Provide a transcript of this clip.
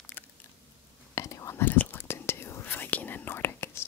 Anyone that has looked into Viking and Nordic.